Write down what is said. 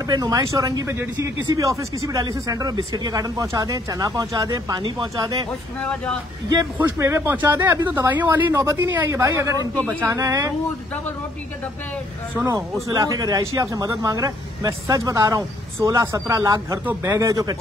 पे नुमाइश चौरंगी पे जेडीसी के किसी भी ऑफिस, किसी भी डायलिसिस सेंटर में बिस्किट के कार्टन पहुंचा दें, चना पहुंचा दें, पानी पहुंचा दें, ये खुश्क मेवे पहुंचा दें। अभी तो दवाइयों वाली नौबत ही नहीं आई है भाई। अगर इनको बचाना है, डबल रोटी के डब्बे। सुनो, उस इलाके का रिहायशी आपसे मदद मांग रहा है, मैं सच बता रहा हूँ, 16-17 लाख घर तो बह गए जो।